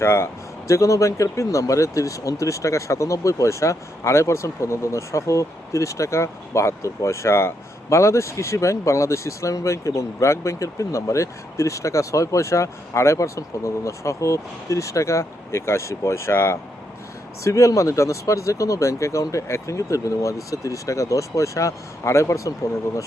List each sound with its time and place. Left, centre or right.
0.0 s speech: left
0.7 s speech: left
17.4 s speech: left